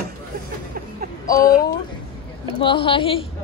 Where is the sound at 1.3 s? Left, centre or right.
Centre.